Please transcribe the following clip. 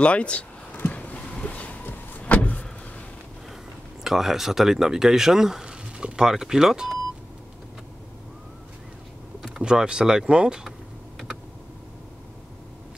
Lights. Car has satellite navigation, park pilot, drive select mode.